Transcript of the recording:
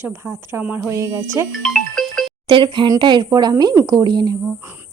ভাতটা আমার হয়ে গেছে। তের ফ্যানটা এরপর আমি গড়িয়ে নেব।